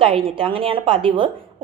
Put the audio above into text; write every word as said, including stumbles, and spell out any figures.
കഴിഞ്ഞിട്ട്, അങ്ങനെയാണ് പതിവ്.